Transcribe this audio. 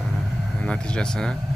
Natijasini.